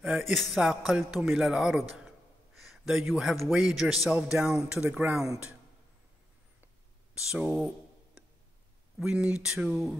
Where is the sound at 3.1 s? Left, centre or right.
Centre.